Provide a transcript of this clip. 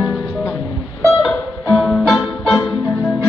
It's not.